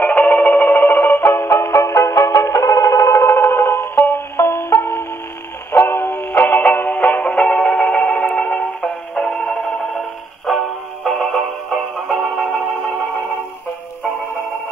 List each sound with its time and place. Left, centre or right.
0.0 s music: left
10.5 s music: centre